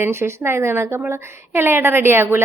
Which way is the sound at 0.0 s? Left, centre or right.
Right.